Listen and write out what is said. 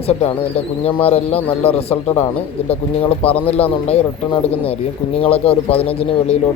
സെറ്റാണ്. ഇതിന്റെ കുഞ്ഞന്മാരെല്ലാം നല്ല റിസൾട്ടഡ് ആണ്. ഇതിന്റെ കുഞ്ഞുങ്ങൾ പറന്നില്ല എന്നുണ്ടെങ്കിൽ റിട്ടേൺ എടുക്കുന്നതായിരിക്കും. കുഞ്ഞുങ്ങളൊക്കെ ഒരു 15-ന് വെളിയിലോട്ട്.